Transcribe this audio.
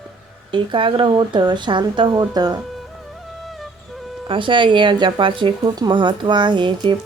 एकाग्र होतं, शांत होतं. अशा या जपाचे खूप महत्त्व आहे. जे.